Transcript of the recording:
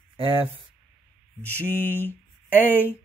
F, G, A.